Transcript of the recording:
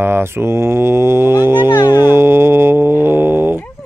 쑥.